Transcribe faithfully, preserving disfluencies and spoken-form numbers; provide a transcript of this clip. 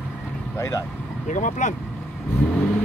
Daai daai. Jy kan maar plant.